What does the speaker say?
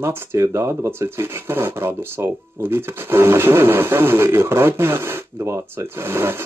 15 до 24 градусаў. У Віцебску, Магілёве, Гомелі і Гродне 20.